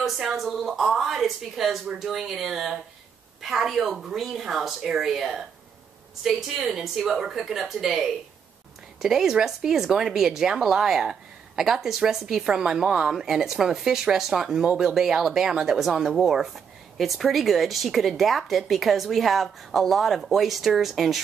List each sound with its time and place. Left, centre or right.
0.0 s speech: centre